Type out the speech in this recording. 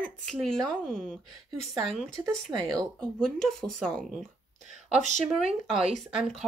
Immensely long, who sang to the snail a wonderful song of shimmering ice and.